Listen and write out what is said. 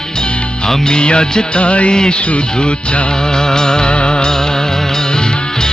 আমি আজ তাই শুধু চাই।